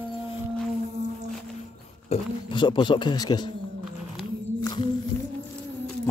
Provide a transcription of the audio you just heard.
Bosok-bosok guys, guys.